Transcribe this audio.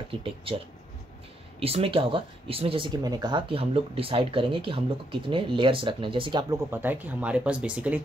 Architecture. इसमें क्या होगा, इसमें जैसे कि मैंने कहा कि हम लोग डिसाइड करेंगे कि हम लोग को कितने लेयर्स रखने हैं। जैसे कि आप लोग को पता है कि हमारे पास बेसिकली